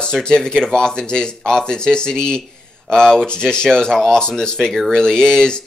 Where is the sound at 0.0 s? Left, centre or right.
Centre.